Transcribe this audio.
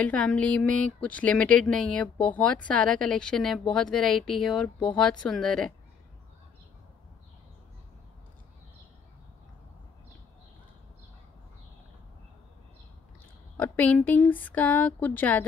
Family में कुछ limited नहीं है, बहुत सारा कलेक्शन है, बहुत वैरायटी है और बहुत सुंदर है। और पेंटिंग्स का कुछ ज़्यादा।